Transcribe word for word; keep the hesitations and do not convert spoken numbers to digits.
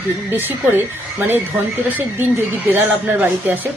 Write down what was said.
দিন বেশি করে, মানে ধনতেরাসের দিন যদি বেড়াল আপনার বাড়িতে আসে।